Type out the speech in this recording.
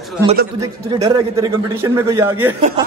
मतलब तुझे डर है कि तेरे कंपटीशन में कोई आ गया?